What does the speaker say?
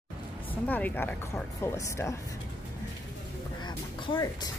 Somebody got a cart full of stuff. Grab my cart.